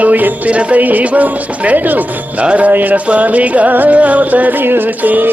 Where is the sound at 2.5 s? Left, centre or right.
Right.